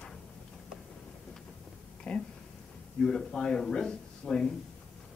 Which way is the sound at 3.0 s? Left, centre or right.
Centre.